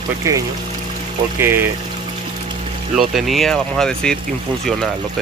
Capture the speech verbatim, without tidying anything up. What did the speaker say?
Pequeño, porque lo tenía, vamos a decir, infuncional. Lo